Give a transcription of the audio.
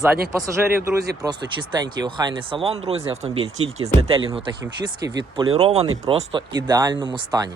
Задніх пасажирів, друзі, просто чистенький охайний салон, друзі. Автомобіль тільки з детелінгу та хімчистки, відполірований, просто ідеальному стані.